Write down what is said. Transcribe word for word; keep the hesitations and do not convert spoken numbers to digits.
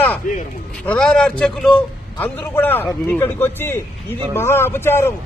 ప్రధాన అర్చకులు అందరూ కూడా ఇక్కడికి వచ్చి ఇది మహా అపచారం.